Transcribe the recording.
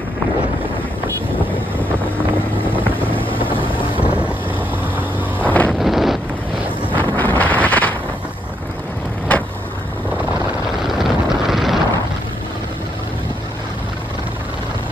(no speech)